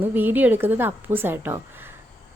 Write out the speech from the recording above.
Video എടുക്കുന്നത് അപ്പൂസായിട്ടോ.